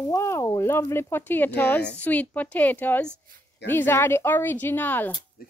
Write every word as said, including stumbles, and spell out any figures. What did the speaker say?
Wow, lovely potatoes, Yeah. sweet potatoes. These are the original. You